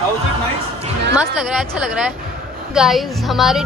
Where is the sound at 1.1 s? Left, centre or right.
Centre.